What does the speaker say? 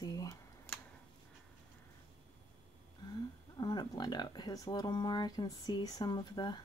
See. I'm gonna blend out his a little more. I can see some of the